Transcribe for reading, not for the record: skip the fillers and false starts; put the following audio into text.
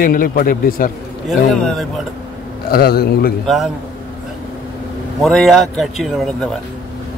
நிலைப்பாடு எப்படி சார்? என்ன நிலைப்பாடு? அதாவது உங்களுக்கு நான் முறையாக கட்சியில் வளர்ந்தவன்.